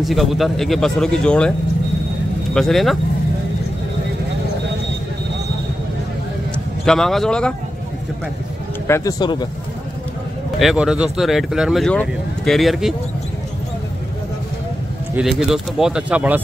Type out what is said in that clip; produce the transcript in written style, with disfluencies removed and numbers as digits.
कबूतर, एक ये बसरों की जोड़ है, बसरे ना, क्या मांगा जोड़ा का? 3500 रुपये। एक और है दोस्तों रेड कलर में जोड़ कैरियर की। ये देखिए दोस्तों बहुत अच्छा बड़ा।